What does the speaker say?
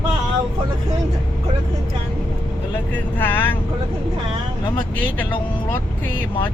เปล่าคนละครึ่งคนละครึ่งกัน คนละครึ่งทาง คนละครึ่งทาง แล้วเมื่อกี้จะลงรถที่หมอ